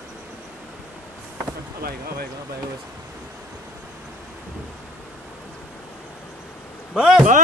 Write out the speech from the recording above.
अब आएगा, अब आएगा, अब आएगा, बस। बस।